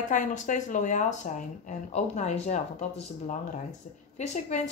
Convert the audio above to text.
Kan je nog steeds loyaal zijn. En ook naar jezelf, want dat is het belangrijkste. Vis, ik wens